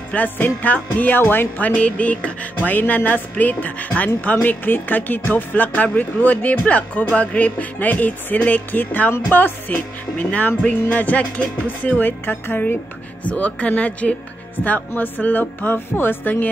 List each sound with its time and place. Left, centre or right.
0.1 s speech: left
1.7 s speech: left
13.3 s speech: left